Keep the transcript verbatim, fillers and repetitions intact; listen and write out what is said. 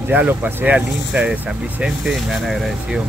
Ya lo pasé al INTA de San Vicente y me han agradecido.